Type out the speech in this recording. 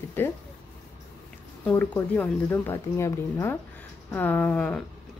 ஒரு கொதி வந்ததும் பார்த்திங்க அப்படின்னா.